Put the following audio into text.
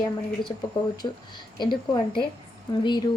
అని కూడా చెప్పుకోవచ్చు. ఎందుకు అంటే వీరు.